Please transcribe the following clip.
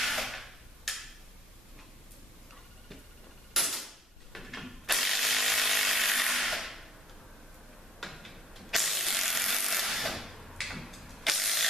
(no speech)